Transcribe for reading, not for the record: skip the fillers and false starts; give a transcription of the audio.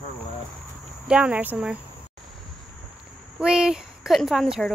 Down there somewhere. We couldn't find the turtle.